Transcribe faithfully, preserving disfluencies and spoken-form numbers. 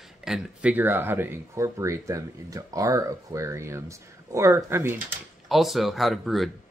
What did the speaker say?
and figure out how to incorporate them into our aquariums, or, I mean, also how to brew a